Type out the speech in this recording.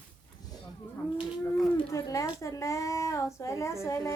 ตอนที่ทำเสร็จแล้วก็ เสร็จแล้วเสร็จแล้ว สวยแล้วสวยแล้